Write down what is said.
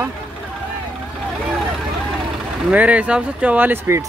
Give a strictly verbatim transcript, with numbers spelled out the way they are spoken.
मेरे हिसाब से चौवालीस फीट।